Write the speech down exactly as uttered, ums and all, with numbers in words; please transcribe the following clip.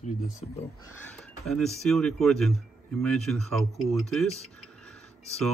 Three decibel, and it's still recording. Imagine how cool it is. So.